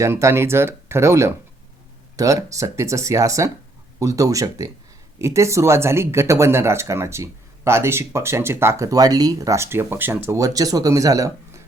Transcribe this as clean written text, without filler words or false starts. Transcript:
जनताने जर ठरवलं तर सत्तेचं सिंहासन उलटवू शकते. इथेच सुरुवात झाली गठबंधन राजकारणाची. प्रादेशिक पक्षांची ताकद वाढली, राष्ट्रीय पक्षांचं वर्चस्व कमी झालं.